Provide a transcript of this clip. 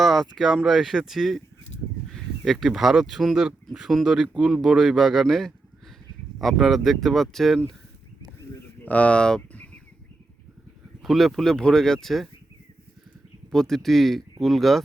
আজকে আমরা এসেছি একটি ভারত সুন্দরী কুল বড়ই বাগানে। আপনারা দেখতে পাচ্ছেন ফুলে ফুলে ভরে গেছে প্রতিটি কুল গাছ।